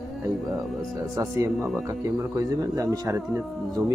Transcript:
এই চাচি আম্মা বা কাকি আম্মার কই যাবেন যে আমি 3.5 জমি।